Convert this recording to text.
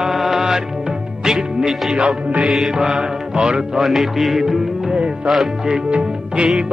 Dignity of labour. অৰ্থনীতি দুয়ে subject. এই।